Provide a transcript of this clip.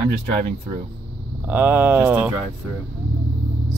I'm just driving through. Oh. Just to drive through.